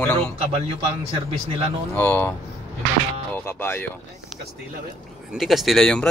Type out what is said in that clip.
Pero kabalyo pa ang service nila noon. Oo. Yung mga Oo, kabayo. Kastila ba? Hindi Kastila yung, Brad.